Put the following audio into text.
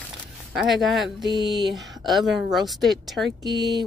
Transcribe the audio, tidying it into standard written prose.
I had got the oven roasted turkey.